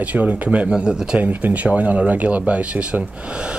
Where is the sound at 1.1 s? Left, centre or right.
Right.